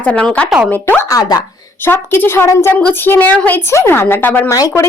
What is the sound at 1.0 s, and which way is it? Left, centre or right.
Speech, left.